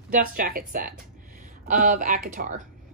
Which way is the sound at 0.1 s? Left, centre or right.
Right.